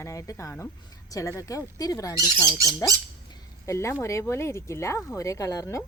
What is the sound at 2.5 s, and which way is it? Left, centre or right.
Speech, right.